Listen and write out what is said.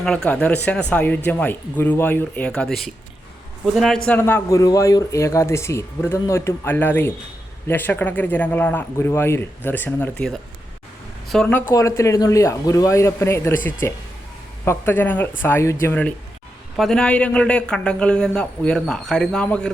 ഞങ്ങൾക്ക് ദർശന സായുജ്യമായി ഗുരുവായൂർ ഏകാദശി. ബുധനാഴ്ച നടന്ന ഗുരുവായൂർ ഏകാദശിയിൽ വ്രതം നോറ്റും അല്ലാതെയും ലക്ഷക്കണക്കിന് ജനങ്ങളാണ് ഗുരുവായൂരിൽ ദർശനം നടത്തിയത്. സ്വർണ്ണക്കോലത്തിലെഴുന്നള്ളിയ ഗുരുവായൂരപ്പനെ ദർശിച്ച് ഭക്തജനങ്ങൾ സായുജ്യമരുളി. പതിനായിരങ്ങളുടെ കണ്ടങ്ങളിൽ നിന്ന് ഉയർന്ന ഹരിനാമ.